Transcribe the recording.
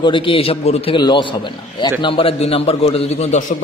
করে কি এইসব গরু থেকে লস হবে না। 1 নাম্বার আর 2 নাম্বার গরুটা যদি কোনো দর্শক।